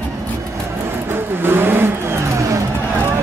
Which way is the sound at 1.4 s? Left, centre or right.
Right.